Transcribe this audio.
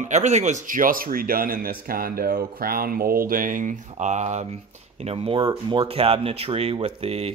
Everything was just redone in this condo. Crown molding, you know, more cabinetry with the